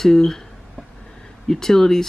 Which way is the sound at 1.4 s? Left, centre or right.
Centre.